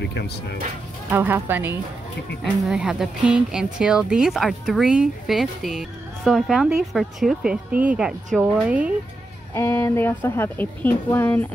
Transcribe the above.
Become snow. Oh, how funny. And they have the pink and teal. These are $3.50. So I found these for $2.50. You got Joy, and they also have a pink one.